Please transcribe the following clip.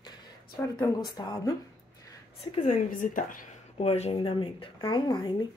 Espero que tenham gostado. Se quiserem visitar, o agendamento é online.